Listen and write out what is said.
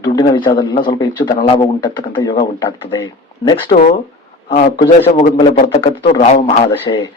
ದುಡ್ಡಿನ ವಿಚಾರದಲ್ಲೆಲ್ಲ ಸ್ವಲ್ಪ ಹೆಚ್ಚು ಧನಲಾಭ ಉಂಟಾಗ್ತಕ್ಕಂಥ ಯೋಗ ಉಂಟಾಗ್ತದೆ. ನೆಕ್ಸ್ಟ್ ಕುಜದಶೆ ಮುಗಿದ್ಮೇಲೆ ಬರ್ತಕ್ಕಂಥದ್ದು ರಾಹು ಮಹಾದಶೆ.